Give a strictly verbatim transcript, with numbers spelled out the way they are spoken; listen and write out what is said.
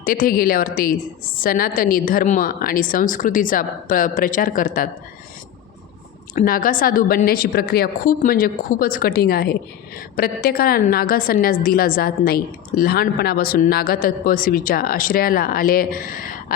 तेथे गेल्यावर ते सनातनी धर्म आणि संस्कृतीचा प्र प्रचार करतात. नागासाधू बनण्याची प्रक्रिया खूप म्हणजे खूपच कठीण आहे. प्रत्येकाला नागा संन्यास दिला जात नाही. लहानपणापासून नागा तपस्वीच्या आश्रयाला आले.